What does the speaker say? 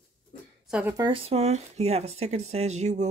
So the first one, you have a sticker that says you will